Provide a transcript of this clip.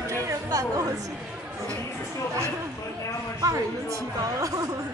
真人版的我去，把儿已经提高了。